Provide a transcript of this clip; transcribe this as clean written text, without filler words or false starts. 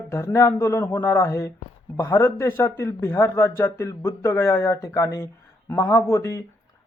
धरणे आंदोलन होणार आहे. भारत देशातील बिहार राज्यातील बुद्धगया या ठिकाणी महाबोधी.